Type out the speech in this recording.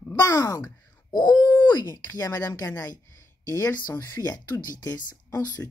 Bang! Ouille! Cria Madame Canaille, et elle s'enfuit à toute vitesse en se